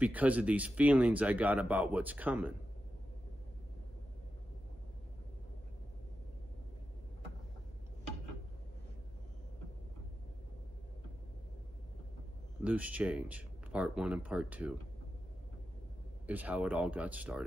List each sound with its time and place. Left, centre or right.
0.0 s speech: centre
12.6 s speech: centre
16.3 s speech: centre